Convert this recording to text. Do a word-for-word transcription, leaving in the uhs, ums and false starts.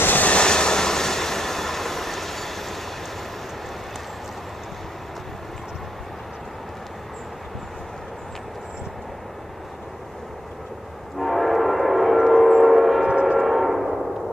(no speech)